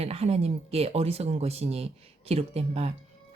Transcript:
하나님께 어리석은 것이니 기록된 바.